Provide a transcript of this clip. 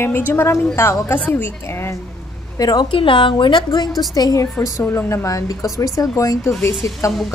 Medyo maraming tao kasi weekend. Pero okay lang, we're not going to stay here for so long naman because we're still going to visit Cambugahay.